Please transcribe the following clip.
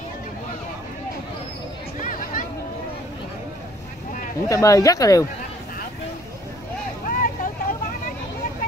Những tay bơi rất là đều.